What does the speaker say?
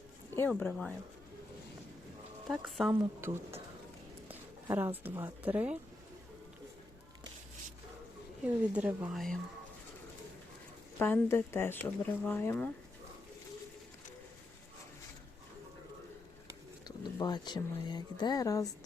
І обриваємо. Так само тут. Раз, два, три. І відриваємо. Пенди теж обриваємо. Тут бачимо, як йде. Раз,